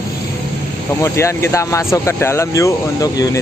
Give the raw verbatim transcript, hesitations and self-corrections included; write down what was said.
Kemudian kita masuk ke dalam yuk untuk unit.